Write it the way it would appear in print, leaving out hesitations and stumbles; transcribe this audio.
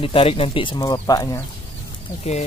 Ditarik nanti sama bapaknya. Oke.